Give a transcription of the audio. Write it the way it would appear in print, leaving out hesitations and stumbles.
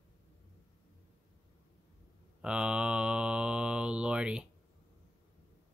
Oh, lordy.